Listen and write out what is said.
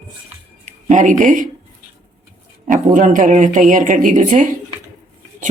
આ રીતે આ પૂરણ તૈયાર કરી દીધું છે.